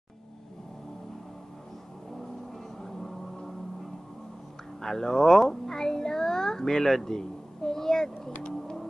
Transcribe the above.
Alo? Alo? Melody. Melody.